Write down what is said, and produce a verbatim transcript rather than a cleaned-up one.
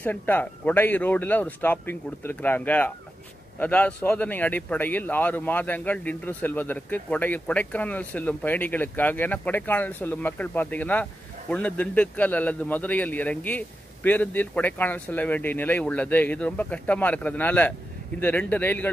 ரீசெண்டாக கொடை ரோடில் ஒரு ஸ்டாப்பிங் கொடுத்துருக்குறாங்க. அதாவது சோதனை அடிப்படையில் ஆறு மாதங்கள் நின்று செல்வதற்கு கொடை கொடைக்கானல் செல்லும் பயணிகளுக்காக. ஏன்னா கொடைக்கானல் செல்லும் மக்கள் பார்த்தீங்கன்னா ஒன்று திண்டுக்கல் அல்லது மதுரையில் இறங்கி பேருந்தில் கொடைக்கானல் செல்ல வேண்டிய நிலை உள்ளது. இது ரொம்ப கஷ்டமாக இருக்கிறதுனால இந்த ரெண்டு ரயில்கள்.